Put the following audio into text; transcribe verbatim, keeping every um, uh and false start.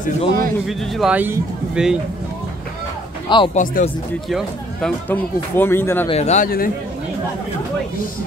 Vocês vão no, no vídeo de lá e veem. Ah, o pastelzinho aqui, ó. Tamo com fome ainda, na verdade, né?